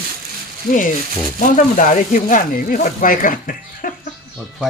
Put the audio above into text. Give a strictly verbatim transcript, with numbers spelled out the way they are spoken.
นี่มันธรรมดาได้ทีมงานนี่มีหอดไฟกัน หมดไฟ